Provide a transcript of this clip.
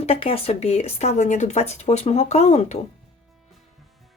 Таке собі ставлення до 28-го каунту.